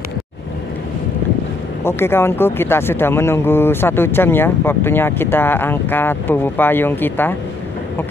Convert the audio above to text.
Oke kawanku, kita sudah menunggu 1 jam ya. Waktunya kita angkat bubu payung kita. Oke.